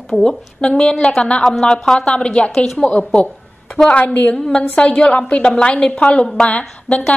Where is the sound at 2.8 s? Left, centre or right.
Left.